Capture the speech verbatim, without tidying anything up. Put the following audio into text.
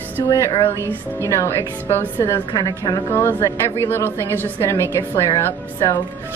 To it, or at least, you know, exposed to those kind of chemicals, like every little thing is just gonna make it flare up. So.